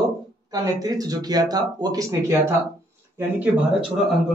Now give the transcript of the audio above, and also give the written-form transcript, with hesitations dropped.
का नेतृत्व जो किया था वो किसने किया था? यानी कि भारत छोड़ो आंदोलन।